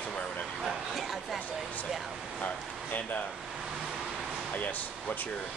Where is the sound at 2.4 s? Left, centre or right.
Left.